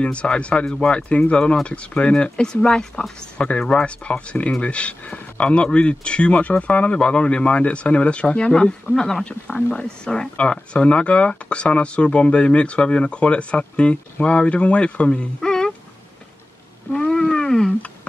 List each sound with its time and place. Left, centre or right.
0.0 s speech: left
3.3 s speech: left
15.1 s a sound: centre
16.9 s wild animals: centre